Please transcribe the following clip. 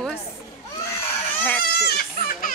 Os répteis.